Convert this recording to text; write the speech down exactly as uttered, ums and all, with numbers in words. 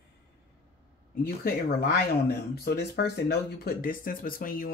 You couldn't rely on them. So this person know you put distance between you.